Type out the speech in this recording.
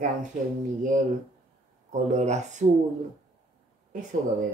Arcángel Miguel, color azul. Eso lo verán.